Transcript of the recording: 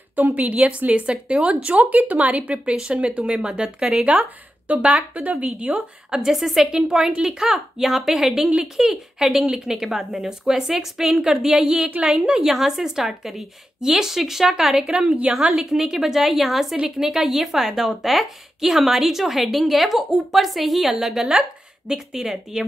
तुम पीडीएफ्स ले सकते हो जो कि तुम्हारी प्रिपरेशन में तुम्हें मदद करेगा। तो back to the video. अब जैसे सेकंड पॉइंट लिखा, यहाँ पे हेडिंग लिखी, हेडिंग लिखने के बाद मैंने उसको ऐसे एक्सप्लेन कर दिया। ये एक लाइन ना यहाँ से स्टार्ट करी, ये शिक्षा कार्यक्रम यहाँ लिखने के बजाय यहाँ से लिखने का ये फायदा होता है कि हमारी जो हेडिंग है वो ऊपर से ही अलग अलग दिखती रहती है।